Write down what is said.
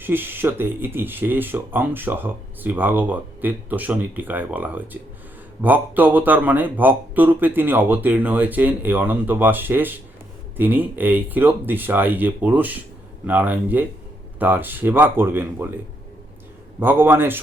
শিষ্যতে ইতি শেষ অংশ, শ্রী ভাগবত তোষণী টিকায় বলা হয়েছে। ভক্ত অবতার মানে ভক্তরূপে তিনি অবতীর্ণ হয়েছেন। এই অনন্তবাস শেষ, তিনি এই ক্ষীরোব্ধিশায়ী যে পুরুষ নারায়ণ যে তার সেবা করবেন বলে। ভগবানের।